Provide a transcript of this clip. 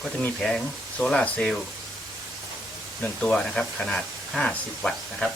ก็จะมีแผงโซลาร์เซลล์1ตัวนะครับ ขนาด 50 วัตต์นะครับ